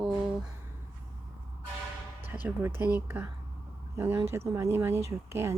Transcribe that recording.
자주 볼 테니까 영양제도 많이 많이 줄게.